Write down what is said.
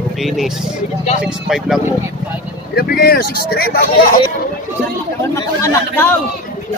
Kinis. 6.5 lang po. Pinabigay na 6'3 bago ako. Anak daw.